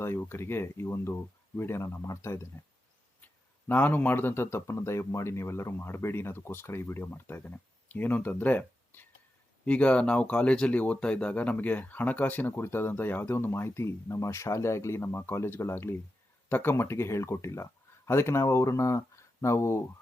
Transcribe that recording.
ಯುವಕರಿಗೆ ಈ ಒಂದು ವಿಡಿಯೋನ ನಾನು ಮಾಡ್ತಾ ಇದ್ದೇನೆ. ನಾನು ಮಾಡಿದಂಥ ತಪ್ಪನ್ನು ದಯಮಾಡಿ ನೀವೆಲ್ಲರೂ ಮಾಡಬೇಡಿ ಅನ್ನೋದಕ್ಕೋಸ್ಕರ ಈ ವಿಡಿಯೋ ಮಾಡ್ತಾ ಇದ್ದೇನೆ. ಏನು ಅಂತಂದರೆ, ಈಗ ನಾವು ಕಾಲೇಜಲ್ಲಿ ಓದ್ತಾ ಇದ್ದಾಗ ನಮಗೆ ಹಣಕಾಸಿನ ಕುರಿತಾದಂಥ ಯಾವುದೇ ಒಂದು ಮಾಹಿತಿ ನಮ್ಮ ಶಾಲೆ ಆಗಲಿ ನಮ್ಮ ಕಾಲೇಜ್ಗಳಾಗಲಿ ತಕ್ಕ ಮಟ್ಟಿಗೆ ಹೇಳ್ಕೊಟ್ಟಿಲ್ಲ. ಅದಕ್ಕೆ ನಾವು ಅವರನ್ನು ನಾವು.